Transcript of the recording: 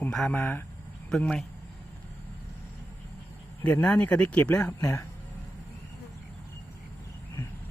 ผมพามาเบิ่งใหม่ เดือนหน้านี่ก็ได้เก็บแล้วครับเนี่ย